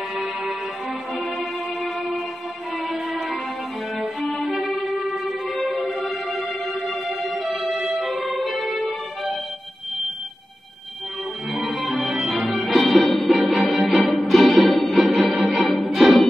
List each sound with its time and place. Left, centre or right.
2.9 s music: centre
11.5 s music: centre